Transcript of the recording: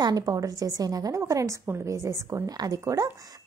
దాన్ని పౌడర్ చేసైనా కానీ ఒక 2 స్పూన్లు వేసేసుకోండి. అది కూడా.